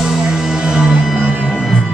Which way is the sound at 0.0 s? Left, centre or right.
Centre.